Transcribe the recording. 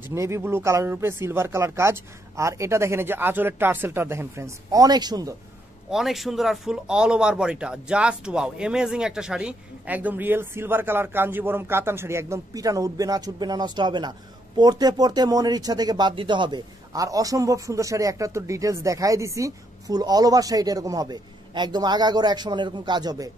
Navy blue কালারের উপরে silver colour কাজ। আর এটা দেখেন, এই যে আঁচলের টার্সেলটা দেখেন ফ্রেন্ডস, অনেক সুন্দর, অনেক সুন্দর। আর ফুল অল ওভার বডিটা just wow, amazing একটা শাড়ি, একদম real silver colour Kanjivaram কাতান শাড়ি, একদম পিটানো, উঠবে না, ছুটবে না, নষ্ট হবে না, পড়তে পড়তে মনের ইচ্ছা থেকে বাদ দিতে হবে। আর অসম্ভব সুন্দর শাড়ি, একটা তো ডিটেলস দেখাই দিছি। ফুল অল ওভার শাড়িটা এরকম হবে, একদম আগাগোড়া এক সমান এরকম কাজ হবে।